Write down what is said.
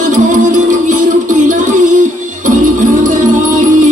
പോലും ഇരുട്ടിലായി പരിഭ്രാന്തരായി.